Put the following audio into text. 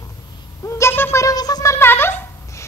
¿Ya se fueron esas malvadas?